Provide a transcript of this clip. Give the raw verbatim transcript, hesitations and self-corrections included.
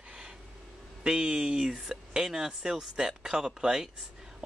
These inner sill step cover plates.